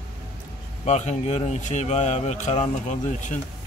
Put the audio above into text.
Bakın görün ki bayağı bir karanlık olduğu için.